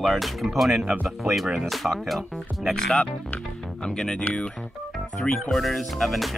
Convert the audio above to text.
Large component of the flavor in this cocktail. Next up, I'm gonna do 3/4 of an